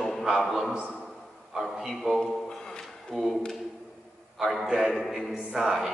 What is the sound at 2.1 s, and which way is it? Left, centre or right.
A capella, centre.